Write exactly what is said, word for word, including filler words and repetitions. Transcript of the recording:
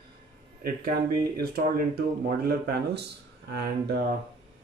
It can be installed into modular panels and uh,